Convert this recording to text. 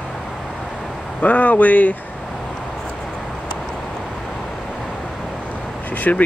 Well, she should be